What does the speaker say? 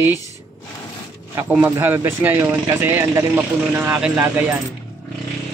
Ako mag-harvest ngayon kasi ang daling mapuno ng aking lagayan.